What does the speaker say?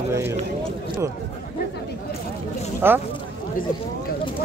А?